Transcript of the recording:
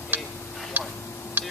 8, 1, 2.